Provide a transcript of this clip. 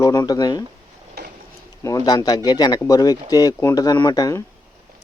Load ఉంటుంది. దాని తగ్గైతే వెనక బరువు ఎక్కితే ఎక్కువ ఉంటుంది అనమాట.